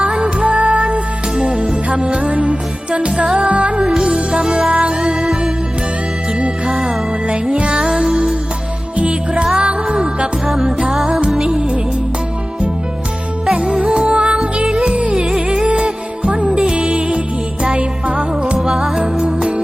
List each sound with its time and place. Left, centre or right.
0.0 s music: right
0.4 s music: right
1.4 s music: centre
3.3 s music: right; by 5.4 s centre
6.7 s music: centre
7.5 s music: right
7.8 s music: centre
9.0 s music: right
10.4 s music: centre
13.5 s music: right
18.6 s music: centre